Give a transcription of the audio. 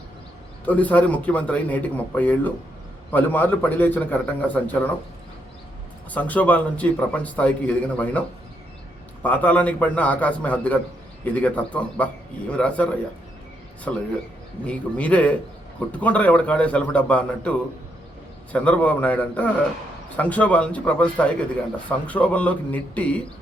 తొలిసారి ముఖ్యమంత్రి అయి నేటికి 30 ఏళ్ళు, పలుమార్లు పడిలేచిన కరటంగా సంచలనం, సంక్షోభాల నుంచి ప్రపంచ స్థాయికి ఎదిగిన వైనం, పాతాళానికి పడిన ఆకాశమే హద్దుగా ఎదిగే తత్వం. బా ఏమి రాశారయ్యా అసలు, మీకు మీరే కొట్టుకుంటారు ఎవడి కాడే సెల్ఫ్ డబ్బా అన్నట్టు చంద్రబాబు నాయుడు అంట సంక్షోభాల నుంచి ప్రపంచ స్థాయికి ఎదిగంట. సంక్షోభంలోకి నెట్టి.